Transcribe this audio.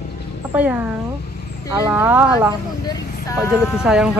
Apa yang? Alah, alah. Kok jaluk disayang.